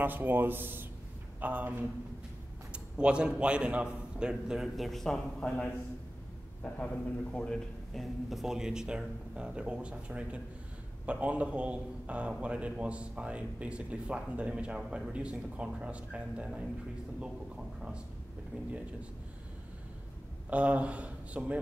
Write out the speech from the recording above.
Contrast wasn't wide enough. There's some highlights that haven't been recorded in the foliage there. They're oversaturated. But on the whole, what I did was I basically flattened the image out by reducing the contrast, and then I increased the local contrast between the edges. So